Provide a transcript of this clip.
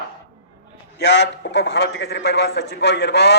यात उपमहाराष्ट्र केसरी पैलवान सचिन भाऊ येलवार.